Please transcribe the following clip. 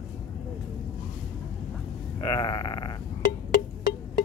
Ah.